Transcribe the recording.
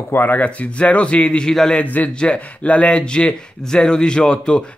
Qua ragazzi, 016, la legge 018.